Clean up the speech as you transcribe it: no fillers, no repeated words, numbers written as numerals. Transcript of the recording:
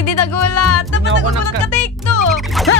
Hindi nagulat. Dapat nagugulat ka, take two.